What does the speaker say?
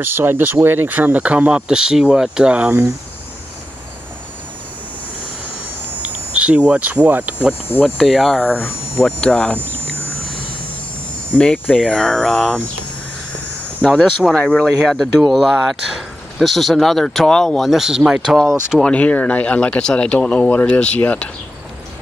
So I'm just waiting for them to come up to see what's what they are, what make they are. Now this one I really had to do a lot. This is another tall one. This is my tallest one here, and like I said, I don't know what it is yet.